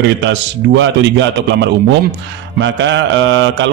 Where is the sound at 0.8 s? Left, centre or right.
Right.